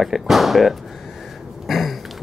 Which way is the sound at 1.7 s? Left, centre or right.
Centre.